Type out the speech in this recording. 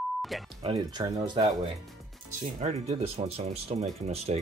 I need to turn those that way. See, I already did this one, so I'm still making mistakes.